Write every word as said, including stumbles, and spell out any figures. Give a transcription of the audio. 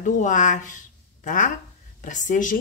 Doar, tá? Para ser